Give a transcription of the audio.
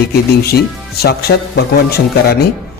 एके दिवशी साक्षात भगवान शंकराने.